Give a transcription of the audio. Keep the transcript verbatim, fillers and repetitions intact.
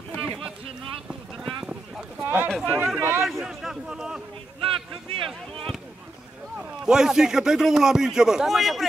Băi, zic că dă-i drumul la minge, bă!